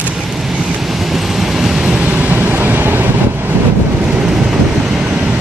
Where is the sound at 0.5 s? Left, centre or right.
Centre.